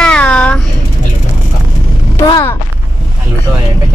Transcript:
Bo.